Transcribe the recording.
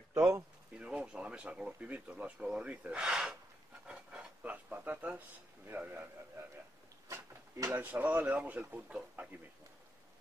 Y nos vamos a la mesa con los pimientos, las codornices, las patatas. Mira, mira, mira, mira, mira. Y la ensalada le damos el punto aquí mismo.